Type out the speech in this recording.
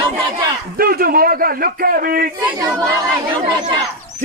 တို့ကျွန်ဘဝက လွတ်ခဲ့ပြီ။ စစ်ကျွန်ဘဝက ရုန်းထွက်ကြ။